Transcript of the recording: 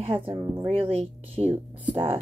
It has some really cute stuff.